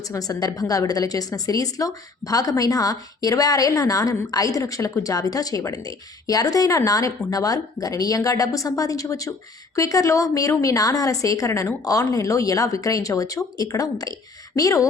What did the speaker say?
సందర్భంగా విడుదల చేసిన సిరీస్లో భాగమైన 26 ఏళ్ల నాణెం 5 లక్షలకు జాబితా చేయబడింది. ఈ అరుదైన నాణెం ఉన్నవారు గణనీయంగా డబ్బు సంపాదించవచ్చు. క్వికర్లో మీరు మీ నాణాల సేకరణను ఆన్లైన్లో ఎలా విక్రయించవచ్చో ఇక్కడ ఉంది. మీరు.